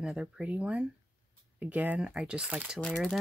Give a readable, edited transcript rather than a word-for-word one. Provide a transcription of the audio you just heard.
Another pretty one. Again, I just like to layer them.